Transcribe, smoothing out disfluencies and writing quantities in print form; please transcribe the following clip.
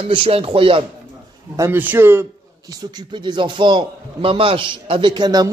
Un monsieur incroyable. Un monsieur qui s'occupait des enfants, mamache, avec un amour.